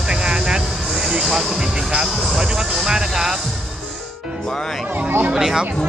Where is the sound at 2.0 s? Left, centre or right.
Centre.